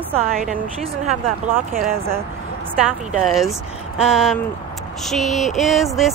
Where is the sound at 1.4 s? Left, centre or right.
Right.